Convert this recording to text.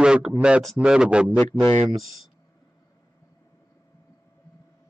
York Mets notable nicknames.